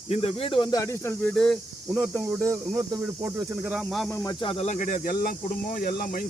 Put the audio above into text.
இந்த வீடு வந்து அடிஷ்னல் வீடு, இன்னொருத்தன் வீடு போட்டு வச்சுருக்கிறான், மாமன் மச்சான் அதெல்லாம் கிடையாது. எல்லாம் குடும்பம், எல்லாம் மைன்.